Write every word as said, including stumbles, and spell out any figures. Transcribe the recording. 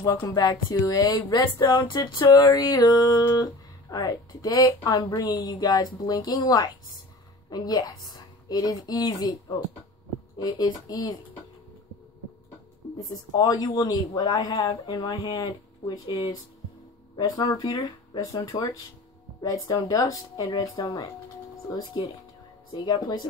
Welcome back to a redstone tutorial. Alright, today I'm bringing you guys blinking lights. And yes, it is easy. Oh, it is easy. This is all you will need. What I have in my hand, which is redstone repeater, redstone torch, redstone dust, and redstone lamp. So let's get into it. So you gotta place a